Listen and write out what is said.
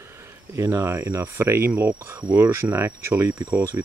In a Framelock version actually, because we